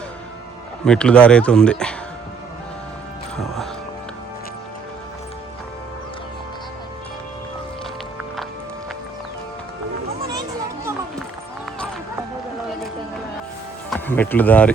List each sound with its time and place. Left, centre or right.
0.9 s speech: centre
3.3 s music: centre
13.9 s speech: centre